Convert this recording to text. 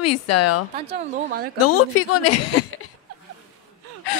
있어요. 단점은 너무 많을 것 같은데. 너무 피곤해.